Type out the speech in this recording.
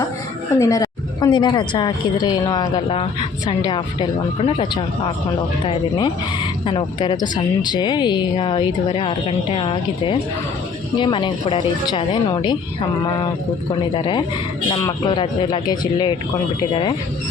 ಒಂದಿನ ರಜಾ ಹಾಕಿದರೆ ಏನೂ ಆಗಲ್ಲ, Sunday half day ಅಲ್ವ ಅಂದ್ಕೊಂಡು ರಜಾ ಹಾಕ್ಕೊಂಡು ಹೋಗ್ತಾಯಿದ್ದೀನಿ. ನಾನು ಹೋಗ್ತಾ ಇರೋದು ಸಂಜೆ, ಈಗ 5:30 6 ಗಂಟೆ ಆಗಿದೆ. ಹೀಗೆ ಮನೆಗೆ ಕೂಡ ರೀಚ್ ಆದೆ. ನೋಡಿ, ಅಮ್ಮ ಕೂತ್ಕೊಂಡಿದ್ದಾರೆ. ನಮ್ಮ ಮಕ್ಕಳು ರಜೆ ಲಗೇಜ್ ಇಲ್ಲೇ ಇಟ್ಕೊಂಡು ಬಿಟ್ಟಿದ್ದಾರೆ.